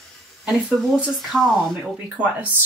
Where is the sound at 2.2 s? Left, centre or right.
Right.